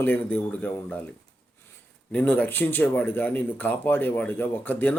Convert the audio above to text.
లేని దేవుడిగా ఉండాలి. నిన్ను రక్షించేవాడుగా, నిన్ను కాపాడేవాడుగా ఒక దినం.